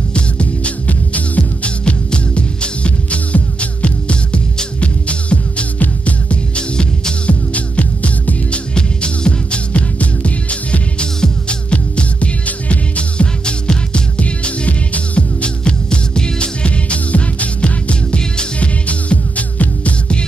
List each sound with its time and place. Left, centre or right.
0.1 s music: left